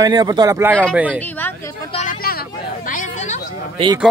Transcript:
Venido por toda la plaga, hombre. Respondí, va, que por toda la plaga. Vaya, ¿sí o no? ¿Y cómo?